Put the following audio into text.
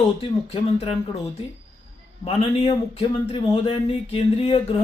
होती, मुख्यमंत्र्यांकडे होती. माननीय मुख्यमंत्री महोदयांनी केंद्रीय गृह